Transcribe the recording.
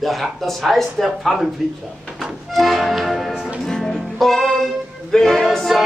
Das heißt der Pfannenflicker. Und wer